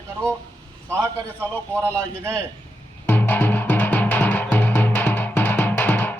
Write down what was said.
ಸಹಕರಿಸಲು ಕೋರಲಾಗಿದೆ.